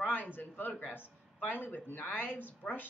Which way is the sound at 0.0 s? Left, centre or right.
Left.